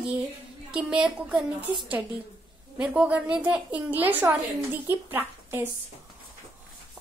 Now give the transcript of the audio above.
ये कि मेरे को करनी थी स्टडी, मेरे को करनी थी इंग्लिश और हिंदी की प्रैक्टिस।